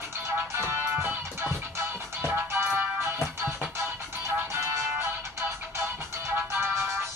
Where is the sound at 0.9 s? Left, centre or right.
Right.